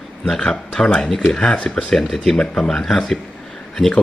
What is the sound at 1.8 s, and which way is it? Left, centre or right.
Speech, centre.